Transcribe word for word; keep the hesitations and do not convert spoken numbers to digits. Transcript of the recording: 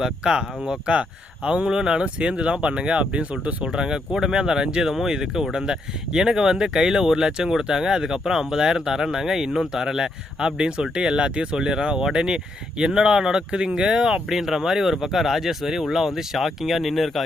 அக்கா அவங்க அக்கா அவங்களும் நானும் சேர்ந்து தான் பண்ணுங்க அப்படின்னு சொல்லிட்டு சொல்கிறாங்க. கூடமே அந்த ரஞ்சிதமும் இதுக்கு உடந்த எனக்கு வந்து கையில் ஒரு லட்சம் கொடுத்தாங்க, அதுக்கப்புறம் ஐம்பதாயிரம் தரேன்னாங்க, இன்னும் தரலை அப்படின்னு சொல்லிட்டு எல்லாத்தையும் சொல்லிடுறான். உடனே என்னடா நடக்குதுங்க அப்படின்ற மாதிரி ஒரு பக்கம் ராஜேஸ்வரி உள்ளே வந்து ஷாக்கிங்காக நின்று இருக்கா.